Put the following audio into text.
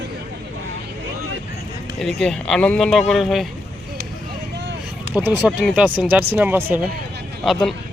এদিকে আনন্দনগরের হয়ে প্রথম শটটি নিতে আসছেন জার্সি নাম্বার 7 আদন।